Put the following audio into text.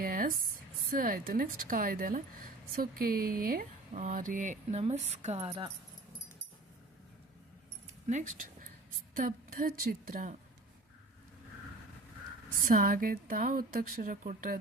S ಸ ಆಯಿತು. Next ಕಾ ಇದೆ ಅಲ್ಲ, ಸೊ KARA, ನಮಸ್ಕಾರ. ನೆಕ್ಸ್ಟ್ ಸ್ತಬ್ಧ ಚಿತ್ರ. ಸಾಗೆ ತಾ ಒತ್ತಕ್ಷರ ಕೊಟ್ಟರೆ.